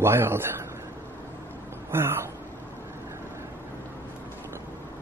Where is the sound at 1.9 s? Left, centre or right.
Right.